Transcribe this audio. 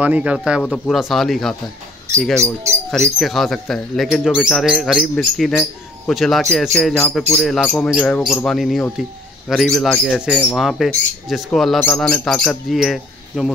कुर्बानी करता है वो तो पूरा साल ही खाता है, ठीक है, गोश्त ख़रीद के खा सकता है। लेकिन जो बेचारे गरीब मिस्कीन हैं, कुछ इलाके ऐसे हैं जहाँ पे पूरे इलाकों में जो है वो कुर्बानी नहीं होती, गरीब इलाके ऐसे हैं, वहाँ पे जिसको अल्लाह ताला ने ताकत दी है, जो।